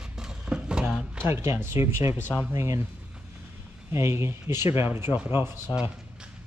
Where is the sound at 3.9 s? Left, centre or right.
Right.